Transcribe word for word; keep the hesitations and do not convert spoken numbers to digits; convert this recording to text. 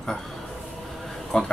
Kontra.